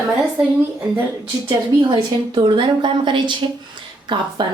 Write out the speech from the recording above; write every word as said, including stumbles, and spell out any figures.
તમારા શરીરની અંદર જે ચરબી હોય છે એને તોડવાનું કામ કરે છે, કાપવાનું.